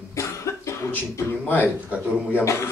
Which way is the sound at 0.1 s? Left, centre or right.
Left.